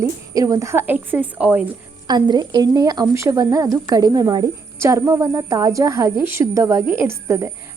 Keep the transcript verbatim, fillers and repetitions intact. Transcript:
ಇರುವಂತಹ excess oil ಅಂದರೆ ಎಣ್ಣೆಯ ಅಂಶವನ್ನು ಅದು ಕಡಿಮೆ ಮಾಡಿ ಚರ್ಮವನ್ನು ತಾಜಾ ಹಾಗೆ ಶುದ್ಧವಾಗಿ ಇರಿಸ್ತದೆ.